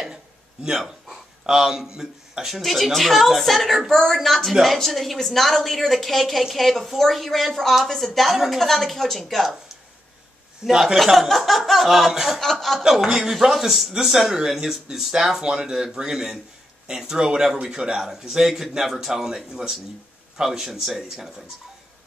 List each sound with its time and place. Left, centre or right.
0.7 s speech: centre
10.6 s speech: centre
11.0 s speech: centre
12.4 s speech: centre
12.8 s speech: centre